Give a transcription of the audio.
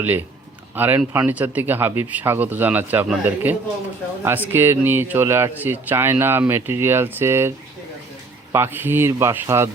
RN furniture থেকে হাবিব স্বাগত জানাচ্ছে আপনাদেরকে। আজকে নিয়ে চলে আসছি চায়না মেটেরিয়ালসের পাখির বাসা।